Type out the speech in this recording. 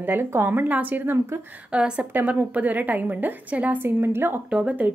എന്തായാലും common last date നമുക്ക് September 30 വരെ ടൈമുണ്ട്. ചില അസൈൻമെൻറ്റിൽ ഒക്ടോബർ